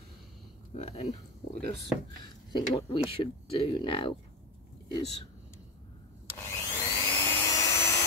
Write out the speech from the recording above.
Then what we're going to, I think what we should do now is.